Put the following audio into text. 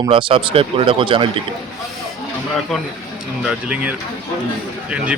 তোমরা সাবস্ক্রাইব করে রাখো চ্যানেলটিকে। আমরা এখন দার্জিলিংয়ের এনজি।